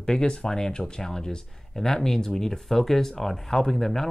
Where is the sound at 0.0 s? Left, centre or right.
Centre.